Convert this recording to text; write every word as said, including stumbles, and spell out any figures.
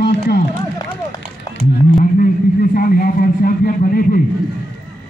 का अगले पिछले साल यहाँ पर चैंपियन बने थे।